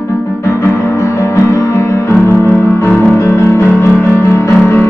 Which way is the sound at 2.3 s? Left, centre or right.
Left.